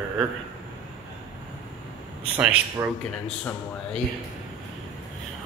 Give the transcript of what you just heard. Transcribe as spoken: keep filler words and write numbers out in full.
Slash broken in some way.